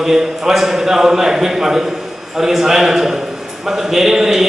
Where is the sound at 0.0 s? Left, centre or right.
Centre.